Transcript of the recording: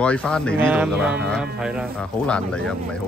再翻嚟呢度㗎啦嚇。啱係啦。啊，好難嚟啊，唔係好。